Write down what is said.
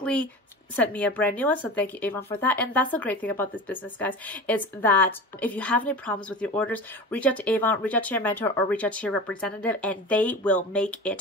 Sent me a brand new one, so thank you, Avon, for that. And that's the great thing about this business, guys, is that if you have any problems with your orders, reach out to Avon, reach out to your mentor, or reach out to your representative, and they will make it